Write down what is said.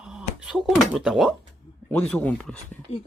소금을 뿌렸다고? 어디 소금을 뿌렸어요?